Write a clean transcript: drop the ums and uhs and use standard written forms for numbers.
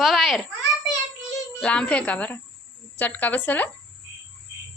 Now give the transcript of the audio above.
बाहेर लांब फेका बरं, चटका बसल.